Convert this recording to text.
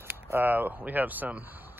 We have some